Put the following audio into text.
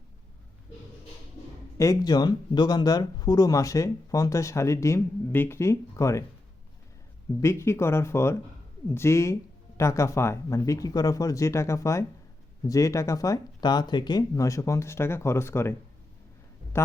একজন দোকানদার পুরো মাসে 50 হালি ডিম বিক্রি করে। বিক্রি করার পর যে টাকা পায়, মানে বিক্রি করার পর যে টাকা পায় তা থেকে 950 টাকা খরচ করে।